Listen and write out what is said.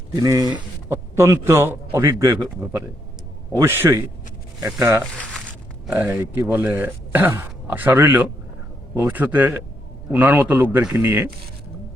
তিনি অত্যন্ত অভিজ্ঞ এ ব্যাপারে। অবশ্যই একটা কি বলে আশা রইল ভবিষ্যতে উনার মতো লোকদেরকে নিয়ে।